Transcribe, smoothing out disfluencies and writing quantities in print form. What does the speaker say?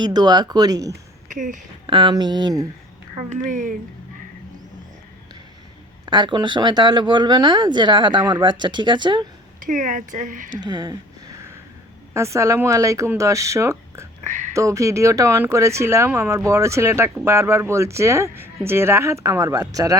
দোয়া করি। কি? আমিন। আমিন। আর কোনো সময় তাহলে বলবে না যে রাহাত আমার বাচ্চা, ঠিক আছে? ঠিক আছে। হ্যাঁ। আসসালামু আলাইকুম দর্শক। তো ভিডিওটা অন করেছিলাম, আমার বড় ছেলেটা বারবার বলছে যে রাহাত আমার বাচ্চা।